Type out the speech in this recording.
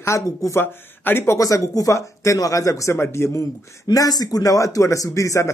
Hakukufa. Alipokosa kukufa tena wakaanza kusema ndiye Mungu. Nasi kuna watu wanasubiri sana.